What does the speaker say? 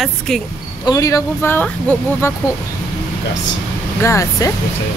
Asking, omuliro guva wa? Guva ku gas. Gas, eh?